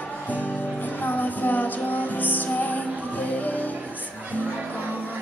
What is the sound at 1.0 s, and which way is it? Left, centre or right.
Music, left.